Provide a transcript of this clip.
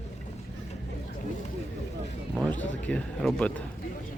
Можете таке робити.